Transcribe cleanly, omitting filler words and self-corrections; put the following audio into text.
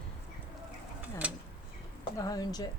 Yani daha önce.